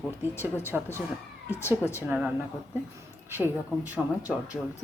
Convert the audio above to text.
করতে ইচ্ছে করছে, অথচ ইচ্ছে করছে না রান্না করতে, সেই রকম সময় চটজলদি।